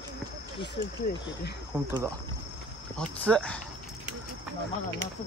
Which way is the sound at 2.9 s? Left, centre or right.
Centre.